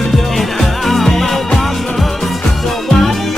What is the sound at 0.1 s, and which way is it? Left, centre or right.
Music, centre.